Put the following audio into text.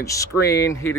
Screen, heated